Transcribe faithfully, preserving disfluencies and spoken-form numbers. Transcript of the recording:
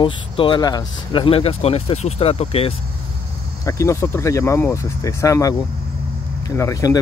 Todas las, las melgas con este sustrato que es, aquí nosotros le llamamos este sámago, en la región de